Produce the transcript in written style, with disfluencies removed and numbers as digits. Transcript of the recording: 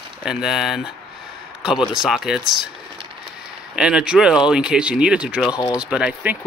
And then a couple of the sockets. And a drill in case you needed to drill holes, but I think